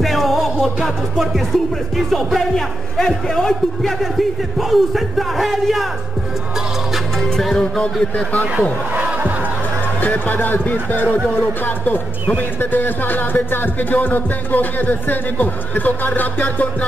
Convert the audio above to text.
Veo ojos gatos porque sufre esquizofrenia. Es que hoy tú pierdes y se producen tragedias. Pero no grite tanto. Prepara el beat, pero yo lo parto. No me interesa la verdad, es que yo no tengo miedo escénico. Me toca rapear contra